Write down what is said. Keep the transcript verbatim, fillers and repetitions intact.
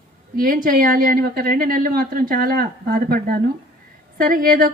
ఏం చేయాలి అని ఒక రెండు నెలలు మాత్రం చాలా బాధపడ్డాను. సరే, ఏదో.